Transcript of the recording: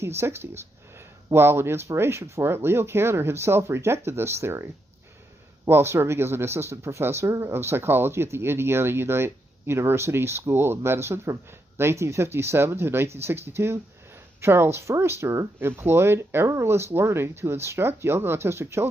1960s. While an inspiration for it, Leo Kanner himself rejected this theory. While serving as an assistant professor of psychology at the Indiana University School of Medicine from 1957 to 1962, Charles Ferster employed errorless learning to instruct young autistic children.